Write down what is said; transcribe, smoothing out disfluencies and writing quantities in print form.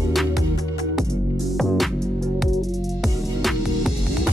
(no speech)